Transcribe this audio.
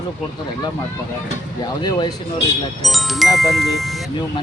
ಕೊಡ್ತಾರೆ, ಎಲ್ಲ ಮಾಡ್ತಾರೆ. ಯಾವುದೇ ವಯಸ್ಸಿನವ್ರು ಇರ್ಲಕ್ಕ ದಿನ ಬಂದು ನೀವು.